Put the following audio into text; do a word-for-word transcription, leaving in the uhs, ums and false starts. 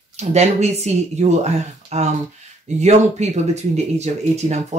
And then we see you uh, um, young people between the age of eighteen and forty.